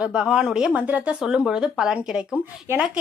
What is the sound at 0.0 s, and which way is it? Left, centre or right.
Speech, centre.